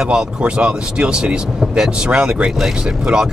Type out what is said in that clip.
Of course, all the steel cities that surround the Great Lakes that put all